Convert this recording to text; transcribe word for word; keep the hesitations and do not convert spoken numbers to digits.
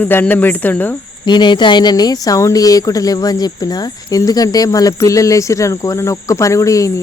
దండం పెడుతుండు. నేనైతే ఆయనని సౌండ్ చేయకుండా లేవని చెప్పిన, ఎందుకంటే మళ్ళీ పిల్లలు లేసిర్రు అనుకో నన్ను ఒక్క పని కూడా చేయని.